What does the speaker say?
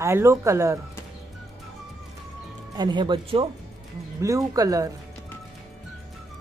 Yellow colour and है बच्चों blue colour.